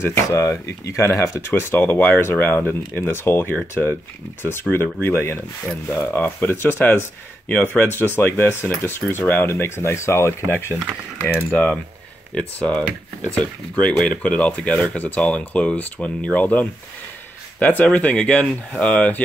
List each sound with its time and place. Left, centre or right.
0.0 s speech: left
1.5 s speech: left
3.8 s speech: left
4.4 s speech: left
9.5 s speech: left
11.5 s speech: centre